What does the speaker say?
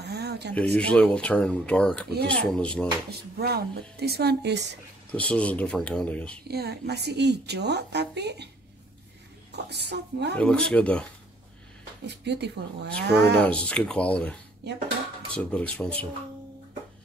Wow, cantik. Yeah, usually it will turn dark, but this one is not. It's brown, but this one is This is a different kind, I guess. Ya, masih hijau tapi kok soft banget. It looks good though. It's beautiful. Wow. It's very nice. It's good quality. Yep. It's a bit expensive.